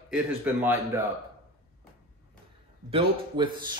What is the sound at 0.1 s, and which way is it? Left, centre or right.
Speech, centre.